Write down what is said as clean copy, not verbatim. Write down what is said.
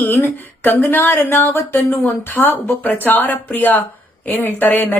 ಕಂಗನಾ ರನಾವತ್ ಅನ್ನುವಂಥ ಒಬ್ಬ ಪ್ರಚಾರ ಪ್ರಿಯ, ಏನ್ ಹೇಳ್ತಾರೆ,